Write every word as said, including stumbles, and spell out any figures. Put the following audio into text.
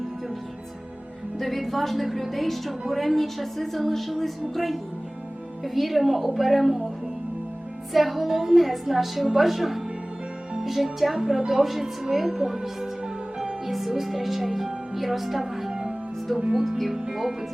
Б'ється. До відважних людей, що в буремні часи залишились в Україні. Віримо у перемогу. Це головне з наших бажань. Життя продовжить свою повість і зустрічей, і розставань. Здобутків, клопотів.